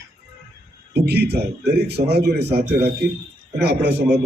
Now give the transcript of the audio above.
દુઃખી થાય, દરેક સમાજોને સાથે રાખી અને આપણા સમાજનું.